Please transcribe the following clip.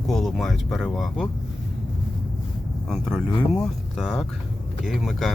Колу мають перевагу. Контролюємо. Так. Окей, вмикаємо.